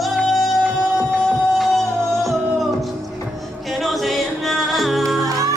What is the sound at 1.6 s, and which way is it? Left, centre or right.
Music, centre.